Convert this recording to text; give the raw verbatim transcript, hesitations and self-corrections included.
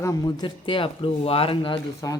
ముదిరితే అప్పుడు వారం కాదు, సంవత్సరం.